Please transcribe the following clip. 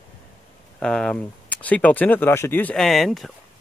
seatbelts in it that I should use, and